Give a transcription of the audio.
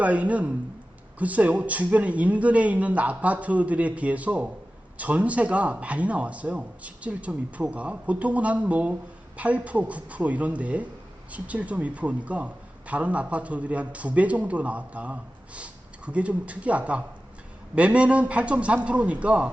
라인은 글쎄요, 주변에 인근에 있는 아파트들에 비해서 전세가 많이 나왔어요. 17.2%가 보통은 한 뭐 8%, 9% 이런데 17.2%니까 다른 아파트들이 한 2배 정도로 나왔다. 그게 좀 특이하다. 매매는 8.3%니까.